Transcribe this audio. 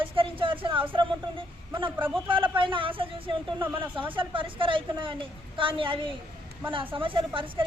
పరిష్కరించవలసిన అవసరం ఉంటుంది. మనం ప్రభుత్వాలపైన ఆశ చూసి ఉంటున్నాం, మన సమస్యలు పరిష్కారం అవుతున్నాయని, కానీ అవి మన సమస్యలు.